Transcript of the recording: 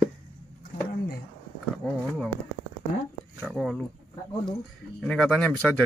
Keren ya. Gak kolu apa? Hah? Gak kolu. Gak kolu. Ini katanya bisa.